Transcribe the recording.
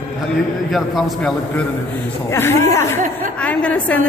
You got to promise me I look good in this whole thing. Yeah, I'm going to send